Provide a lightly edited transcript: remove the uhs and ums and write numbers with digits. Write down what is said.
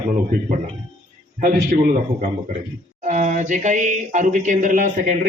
आपल्याला उपयोग पडणार. ह्या दृष्टिकोनात आपण कामं करायची. जे काही आरोग्य केंद्राला सेकंडरी.